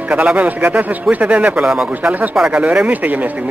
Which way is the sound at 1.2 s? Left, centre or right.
Centre.